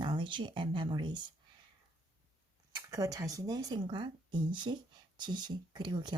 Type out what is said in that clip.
Knowledge and memories. 그 자신의 생각, 인식, 지식, 그리고 기억.